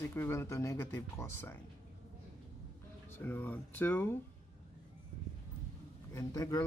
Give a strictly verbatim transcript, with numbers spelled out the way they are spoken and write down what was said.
Equivalent to negative cosine. So now we have two integral.